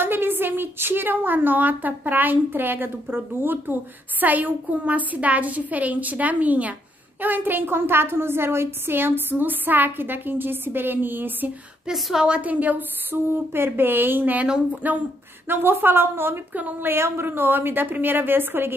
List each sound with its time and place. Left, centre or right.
0.0 s a woman's voice: right
4.2 s a woman's voice: right
11.9 s a woman's voice: centre
12.3 s a woman's voice: right